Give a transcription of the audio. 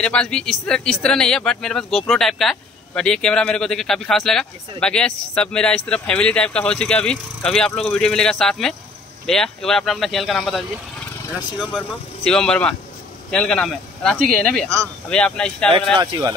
मेरे पास भी इस तरह नहीं है, बट मेरे पास गोप्रो टाइप का है। बट ये कैमरा मेरे को देख के काफ़ी खास लगा। बाकी सब मेरा इस तरह फैमिली टाइप का हो चुका है। अभी कभी आप लोगों को वीडियो मिलेगा साथ में। भैया एक बार अपना अपना चैनल का नाम बता दीजिए। मेरा शिवम वर्मा। शिवम वर्मा चैनल का नाम है। रांची के है ना भैया? हाँ। भैया अपना इंस्टा रांची वाला।